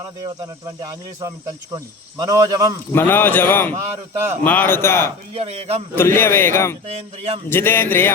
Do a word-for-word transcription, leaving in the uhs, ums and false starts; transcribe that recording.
దేవత అన్నటువంటి ఆంజనేయ స్వామిని తలుచుకోండి. మనోజవం మనోజవం మారుత మారుత తుల్యవేగం తుల్యవేగం జితేంద్రియం జితేంద్రియం.